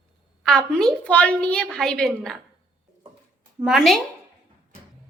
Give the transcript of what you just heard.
আপনি ফল নিয়ে ভাইবেন না। মানে?